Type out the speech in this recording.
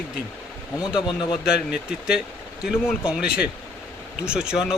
দিন মমতা বন্দ্যোপাধ্যায়ের নেতৃত্বে তৃণমূল কংগ্রেসের 294।